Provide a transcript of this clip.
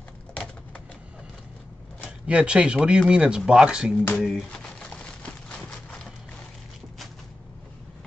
Yeah, Chase, what do you mean it's Boxing Day?